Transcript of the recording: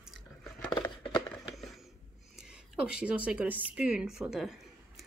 Oh, she's also got a spoon for the